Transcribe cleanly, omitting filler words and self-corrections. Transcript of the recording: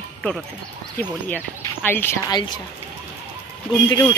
টোটোতে, কি বলি আর, আইলসা আইলসা ঘুম থেকে উঠে।